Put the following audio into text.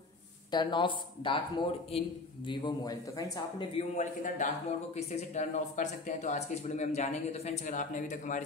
Turn off dark mode in Vivo mobile. तो friends, आपने Vivo mobile के अंदर डार्क मोड को किस तरह से टर्न ऑफ कर सकते हैं, तो आज के इस वीडियो में हम जानेंगे। तो फ्रेंड्स, अगर आपने अभी तक हमारे